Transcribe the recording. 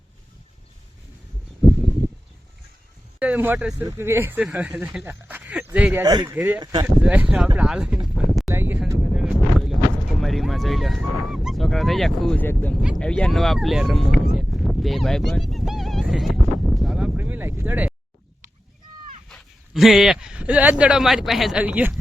Motor સુરકી જઈ રહ્યા છે ઘરે. જોઈ લો, આપણે હાલ લાગી ગયા. જોઈ લો, કુમારીમાં જોઈ લો, છોકરા થઈ ગયા ખુશ એકદમ. આવી ગયા નવા પ્લેયર રમવા માટે બે ભાઈ બંધ. ચાલો, આપણે મિલાઈ દડે. દડો મારી પાસે જ આવી ગયો.